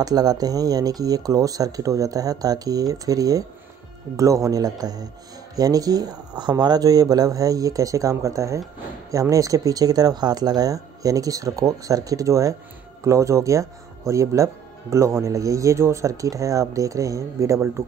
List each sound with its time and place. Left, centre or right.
0.0 s speech: right